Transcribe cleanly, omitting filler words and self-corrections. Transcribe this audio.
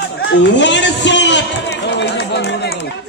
What a shot!